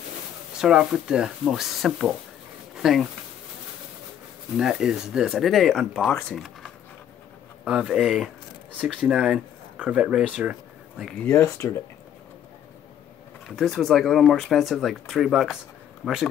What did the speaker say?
Start off with the most simple thing, and that is this. I did a unboxing of a 69 Corvette Racer like yesterday. But this was like a little more expensive, like $3. I'm actually